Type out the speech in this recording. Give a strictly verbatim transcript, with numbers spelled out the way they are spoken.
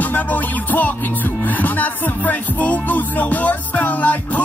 Remember who you talking to. I'm not some French fool losing a war, smelling like poo.